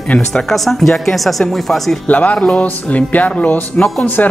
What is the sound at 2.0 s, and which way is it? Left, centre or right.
Speech, left.